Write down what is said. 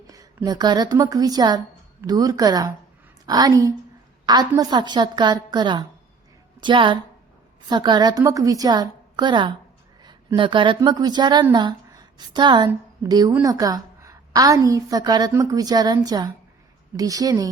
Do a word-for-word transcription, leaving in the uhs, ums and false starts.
नकारात्मक विचार दूर करा आणि आत्मसाक्षात्कार करा. चार, सकारात्मक विचार करा. नकारात्मक विचारांना स्थान देऊ नका आणि सकारात्मक विचारांच्या दिशेने.